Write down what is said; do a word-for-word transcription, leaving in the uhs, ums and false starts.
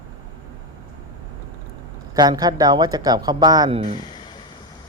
การคาดเดาว่าจะกลับเข้าบ้าน